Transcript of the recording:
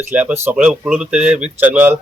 Slab सगळे उखलून ते विथ चॅनल.